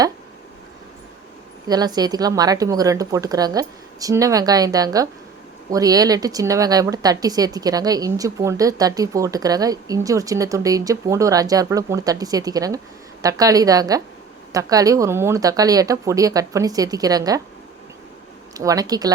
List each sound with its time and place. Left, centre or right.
1.6 s speech: centre
18.5 s speech: centre